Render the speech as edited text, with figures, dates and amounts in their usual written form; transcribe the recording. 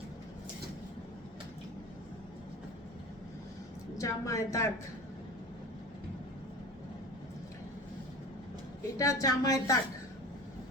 জামায় দাগ, এটা জামায় দাগ।